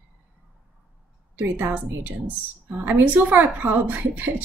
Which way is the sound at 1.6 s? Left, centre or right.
Right.